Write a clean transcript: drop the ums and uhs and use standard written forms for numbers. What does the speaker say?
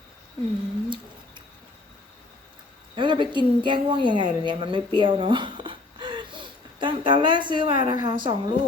แล้วจะไปกินแก้ง่วงยังไงล่ะเนี่ยมันไม่เปรี้ยวเนาะ ตอนแรกซื้อมานะคะสองลูก